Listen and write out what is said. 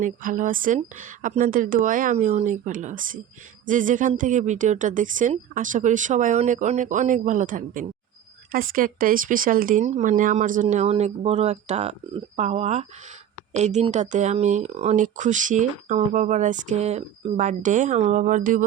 অনেক ভালো আছেন। আপনাদের দোয়ায় আমি অনেক ভালো আছি। যে যেখান থেকে ভিডিওটা দেখছেন, আশা করি সবাই অনেক অনেক অনেক ভালো থাকবেন। আজকে একটা স্পেশাল দিন, মানে আমার জন্য অনেক বড় একটা পাওয়া। এই দিনটাতে আমি অনেক খুশি। আমার বাবার আজকে বার্থডে, আমার বাবার 2।